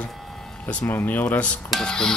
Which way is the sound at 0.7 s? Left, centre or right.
Centre.